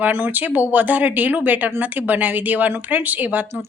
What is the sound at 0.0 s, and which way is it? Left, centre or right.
A woman's voice, right.